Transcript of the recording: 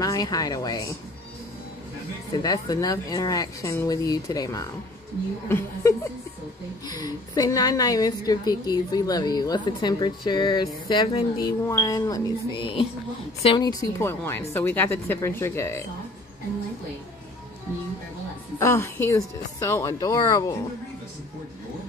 My hideaway. So that's enough interaction with you today, Mom. Say night-night, Mr. Pickies. We love you. What's the temperature? 71. Let me see. 72.1. So we got the temperature good. Oh, he is just so adorable.